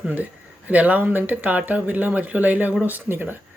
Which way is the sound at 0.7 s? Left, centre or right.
Right.